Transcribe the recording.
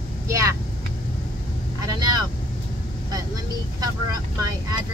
Yeah, I don't know. But let me cover up my address.